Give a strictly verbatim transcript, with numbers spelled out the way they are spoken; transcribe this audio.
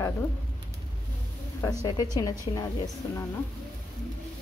కాదు, ఫస్ట్ అయితే చిన్న చిన్న చేస్తున్నాను.